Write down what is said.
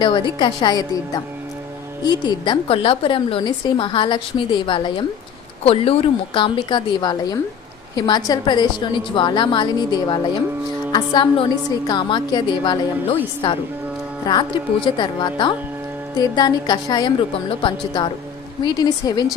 రెండవది కషాయ తీర్థం. ఈ తీర్థం కొల్లాపురంలోని శ్రీ మహాలక్ష్మి దేవాలయం, కొల్లూరు మూకాంబికా దేవాలయం, హిమాచల్ ప్రదేశ్లోని జ్వాలామాలిని దేవాలయం, అస్సాంలోని శ్రీ కామాఖ్య దేవాలయంలో ఇస్తారు. రాత్రి పూజ తర్వాత తీర్థాన్ని కషాయం రూపంలో పంచుతారు. వీటిని సేవించ.